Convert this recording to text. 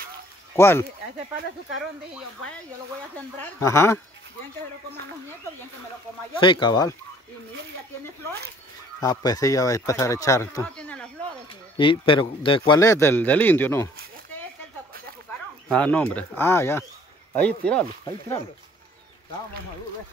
¿Cuál? Sí, ese palo de azucarón, dije yo, bueno, yo lo voy a sembrar. Ajá. Bien que se lo coman los nietos, bien que me lo coma yo. Sí, cabal. Y mire, ya tiene flores. Ah, pues sí, ya va a empezar a echar entonces. Tiene las flores. Sí. Y, pero, ¿de cuál es? Del indio, ¿no? Este es de azucarón. Ah, no, hombre. Ah, ya. Ahí, tiralo, ahí tiralo. Estaba más maduro.